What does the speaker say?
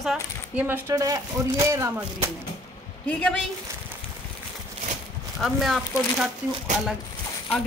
सा ये मस्टर्ड है और ये रामा ग्रीन है। ठीक है भाई, अब मैं आपको दिखाती हूँ अलग।